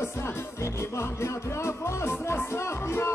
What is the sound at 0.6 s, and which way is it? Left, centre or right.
Music, left.